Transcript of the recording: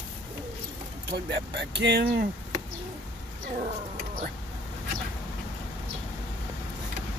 Plug that back in.